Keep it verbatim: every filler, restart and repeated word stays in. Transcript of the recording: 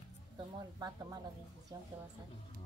Tomó, va a tomar la decisión que va a hacer.